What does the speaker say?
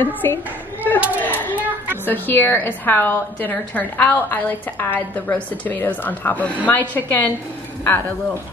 See? So here is how dinner turned out. I like to add the roasted tomatoes on top of my chicken, add a little